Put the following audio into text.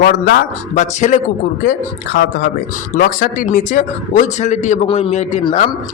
মর্দা বা ছেলে কুকুরকে খাওয়াতে হবে। নকশাটির নিচে ওই ছেলেটি এবং ওই মেয়েটির নাম।